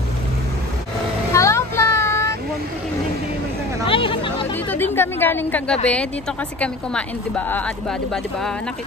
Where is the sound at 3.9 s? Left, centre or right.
Centre.